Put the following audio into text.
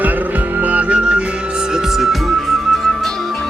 Дарма я наївся цибулі.